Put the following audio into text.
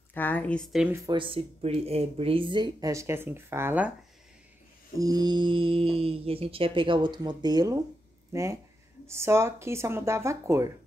Tá? Extreme Force Breeze, acho que é assim que fala. E a gente ia pegar o outro modelo, né? Só que só mudava a cor.